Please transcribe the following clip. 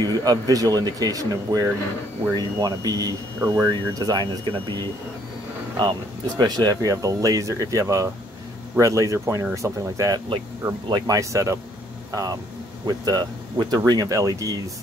You a visual indication of where you want to be or where your design is going to be, especially if you have the laser, if you have a red laser pointer or something like that, like my setup with the ring of LEDs.